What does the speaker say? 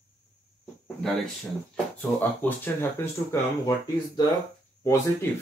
direction. So a question happens to come, what is the positive